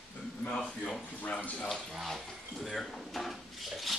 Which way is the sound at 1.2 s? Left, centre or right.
Left.